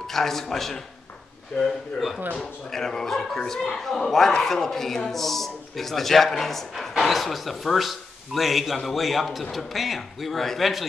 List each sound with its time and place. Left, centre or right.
0.0 s a man's voice: centre